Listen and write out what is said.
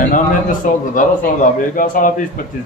ना में तो 100 सौदा बेगा साला 20-25।